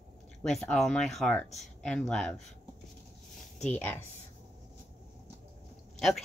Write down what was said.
With all my heart and love, DS. Okay.